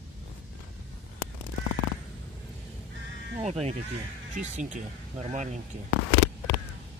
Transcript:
Ну вот они какие, чистенькие, нормальненькие.